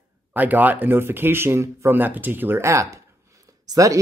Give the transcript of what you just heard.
I got a notification from that particular app. So that